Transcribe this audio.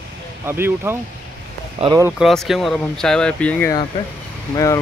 अभी उठा हूँ, अरवल क्रॉस किया हूँ और अब हम चाय वाय पियेंगे यहाँ पे, मैं और।